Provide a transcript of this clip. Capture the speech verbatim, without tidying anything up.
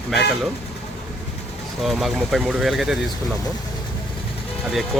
మేకలు. సో మాకు ముప్పై మూడు వేలకైతే తీసుకున్నాము. అది ఎక్కువ.